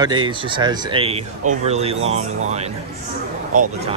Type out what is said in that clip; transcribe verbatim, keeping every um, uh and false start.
Nowadays just has a overly long line all the time.